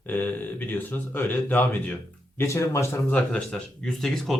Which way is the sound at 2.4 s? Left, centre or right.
Left.